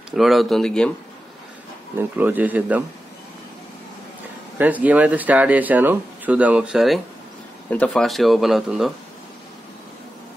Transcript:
Load అవుతుంది game, నేను close చేసేద్దాం. ఫ్రెండ్స్, గేమ్ అయితే స్టార్ట్ చేశాను, చూద్దాం ఒకసారి ఎంత ఫాస్ట్గా ఓపెన్ అవుతుందో.